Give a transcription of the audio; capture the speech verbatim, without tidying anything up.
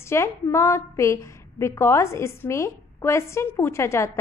Mark पे, because इसमें question पूछा जाता।